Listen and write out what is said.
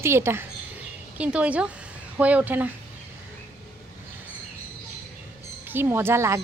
এটা কিন্তু ওই যে হয়ে ওঠে না। কি মজা।